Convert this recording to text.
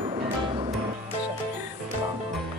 สวยงามก็